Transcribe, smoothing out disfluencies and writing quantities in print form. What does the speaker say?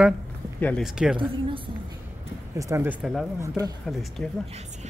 Y a la izquierda. Están de este lado, entran a la izquierda.